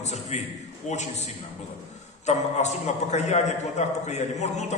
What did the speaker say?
Церквей очень сильно было. Там особенно покаяние, плодах покаяния. Может, ну, там.